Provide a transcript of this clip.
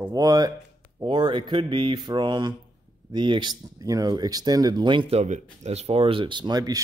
what, or it could be from the extended length of it, as far as it might be.